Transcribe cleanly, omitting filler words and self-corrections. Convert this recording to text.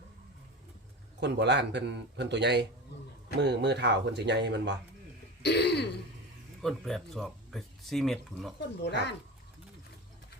คนโบราณเพิ่นตัวใหญ่ มือเท้าเพิ่นสิใหญ่แม่นบ่ คน 8 ศอกก็ 4 เมตรพู้นเนาะ คนโบราณ